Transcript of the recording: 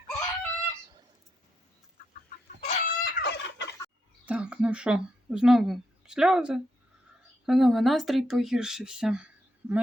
Так, ну що, знову сльози, знову настрій погіршився.